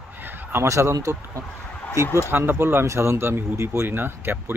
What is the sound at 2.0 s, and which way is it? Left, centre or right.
Speech, left.